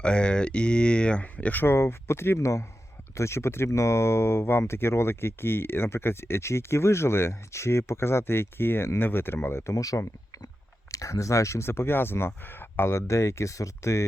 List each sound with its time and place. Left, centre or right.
0.0 s speech: centre
1.6 s speech: left
9.7 s speech: left